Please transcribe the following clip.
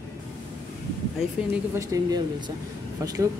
Hi-fi నీకు first ఏం చేయాలి తెలుసా? ఫస్ట్.